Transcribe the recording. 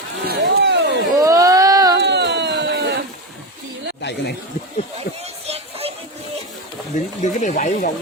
โอ้ ได้กันไหน ดึงก็ไม่ไหวหรอก